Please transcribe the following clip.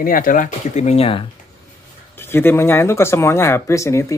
Ini adalah gigi timingnya. Gigi timingnya itu kesemuanya habis ini.